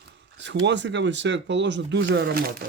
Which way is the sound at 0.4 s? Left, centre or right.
Right.